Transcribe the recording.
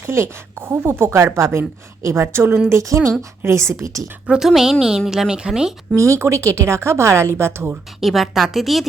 খেলে খুব উপকার পাবেন। এবার চলুন দেখে নিই রেসিপিটি। প্রথমে নিয়ে নিলাম এখানে মিহি করে কেটে রাখা ভাড়ালি বা থোর। এবার তাতে দিয়ে